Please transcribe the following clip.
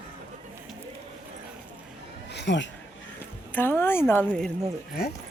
താഴ്ന്നാണ് വരുന്നത്.